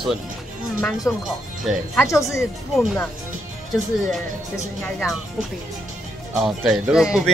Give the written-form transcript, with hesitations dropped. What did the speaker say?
顺，嗯，蛮顺口。对。它就是不能，就是应该这样不冰。哦，对，如果不冰。